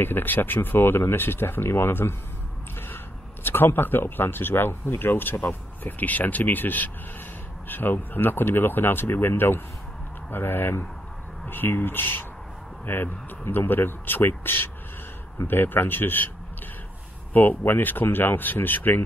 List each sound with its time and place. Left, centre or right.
0.0 s speech: left
3.4 s speech: left
17.3 s speech: left